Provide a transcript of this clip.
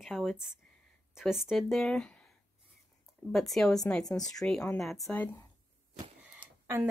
How it's twisted there, but see how it's nice and straight on that side. And